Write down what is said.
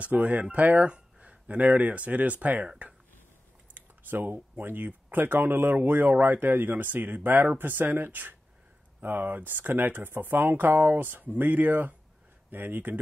Let's go ahead and pair, and there it is. It is paired. So when you click on the little wheel right there, you're going to see the battery percentage. It's connected for phone calls, media, and you can do